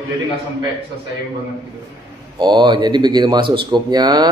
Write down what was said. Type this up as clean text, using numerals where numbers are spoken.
Jadi nggak sampai selesai banget gitu. Oh, jadi begitu masuk skupnya,